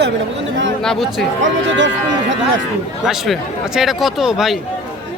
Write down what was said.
না বুঝছি। সর্বোচ্চ 10-15 সাত আসবে। আসবে। আচ্ছা, এটা কত ভাই?